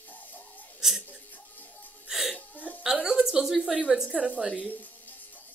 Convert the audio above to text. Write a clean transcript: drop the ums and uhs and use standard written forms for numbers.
I don't know if it's supposed to be funny, but it's kind of funny.